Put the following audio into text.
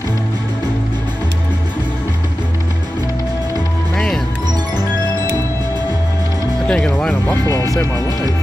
Man, I can't get a line of buffalo to save my life.